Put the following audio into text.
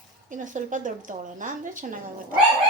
ಇನ್ನು ಸ್ವಲ್ಪ ದೊಡ್ಡ ತೊಗೊಳ್ಳೋಣ, ಅಂದರೆ ಚೆನ್ನಾಗಾಗುತ್ತೆ.